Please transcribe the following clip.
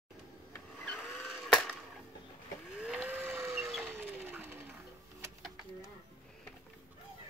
Giraffe.